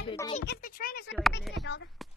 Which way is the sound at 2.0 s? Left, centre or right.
Centre.